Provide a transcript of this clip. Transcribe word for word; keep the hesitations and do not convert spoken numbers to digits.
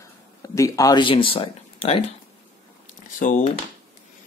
the origin side, right? So.